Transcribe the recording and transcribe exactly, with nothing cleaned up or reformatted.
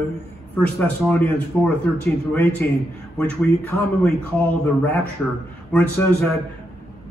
First Thessalonians four, thirteen through eighteen, which we commonly call the rapture, where it says that